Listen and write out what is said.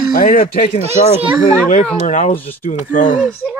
I ended up taking the throttle completely away from her, and I was just doing the throttle.